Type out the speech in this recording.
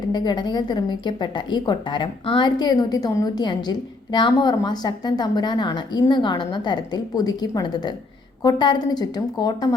ഘടനയിൽ നിർമ്മിക്കപ്പെട്ട ഈ കൊട്ടാരം 1795 രാമവർമ്മ ശക്തൻ തമ്പുരാനാണ് ഇന്ന് കാണുന്ന തരത്തിൽ പുതുക്കി പണിതത്. കൊട്ടാരത്തിന് ചുറ്റും കോട്ട.